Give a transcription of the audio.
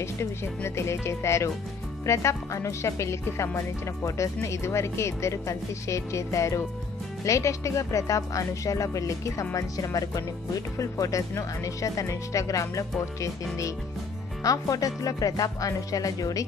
Best విషెస్ను తెలియజేశారు. ప్రతాప్ అనుష పెళ్లికి సంబంధించిన ఫొటోస్ను ఇదివరకే ఇద్దరు కలిసి షేర్ చేశారు. లేటెస్ట్గా ప్రతాప్ అనుషల పెళ్లికి సంబంధించిన మరికొన్ని బ్యూటిఫుల్ ఫొటోస్ను అనుష తన ఇన్స్టాగ్రామ్లో పోస్ట్ చేసింది. ఆ ఫొటోస్లో ప్రతాప్ అనుషల జోడి